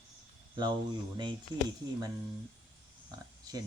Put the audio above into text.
เราอยู่ในที่ที่มัน เช่น